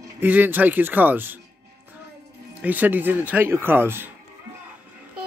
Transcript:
He didn't take his cars. He said he didn't take your cars.